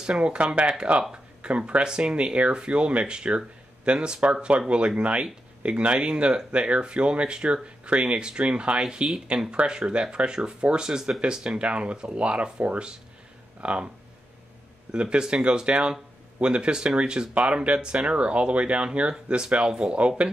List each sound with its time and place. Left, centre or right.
0.0 s speech: centre
14.9 s speech: centre